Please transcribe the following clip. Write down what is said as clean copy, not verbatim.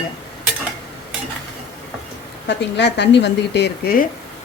பார்த்தீங்களா, தண்ணி வந்துக்கிட்டே இருக்குது.